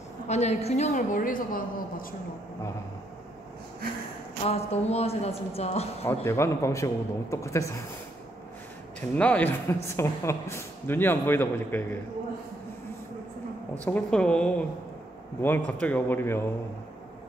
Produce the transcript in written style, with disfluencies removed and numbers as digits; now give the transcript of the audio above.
아니, 균형을 멀리서 봐서 맞추려고. 아, 아, 너무하시다, 진짜. 아, 내가 하는 방식하고 너무 똑같아서 됐나? 이러면서 눈이 안 보이다 보니까 이게 서글퍼요. 노안 갑자기 와버리면.